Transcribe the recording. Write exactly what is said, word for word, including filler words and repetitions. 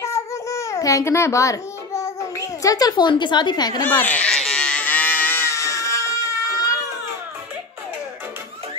फेंकना है बाहर। चल चल फोन के साथ ही फेंकना है बाहर।